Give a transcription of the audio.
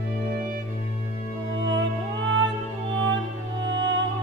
(no speech)